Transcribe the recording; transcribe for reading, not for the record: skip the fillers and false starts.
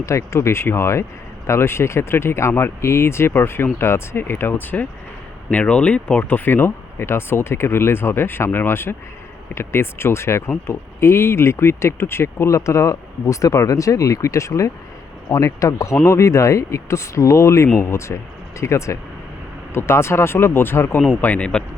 একটু বেশি হয়, তাহলে সেক্ষেত্রে ঠিক আমার এই যে পারফিউমটা আছে এটা হচ্ছে নেরোলি পোর্তোফিনো, এটা সো থেকে রিলিজ হবে সামনের মাসে, এটা টেস্ট চলছে এখন। তো এই লিকুইডটা একটু চেক করলে আপনারা বুঝতে পারবেন যে লিকুইডটা আসলে অনেকটা ঘন বিধায় একটু স্লোলি মুভ হচ্ছে, ঠিক আছে। তো তাছাড়া আসলে বোঝার কোনো উপায় নেই, বাট।